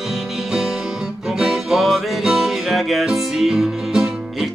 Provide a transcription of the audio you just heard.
Come i poveri ragazzini. Il